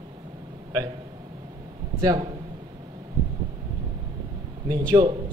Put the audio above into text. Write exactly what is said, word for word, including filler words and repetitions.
哎，这样你就。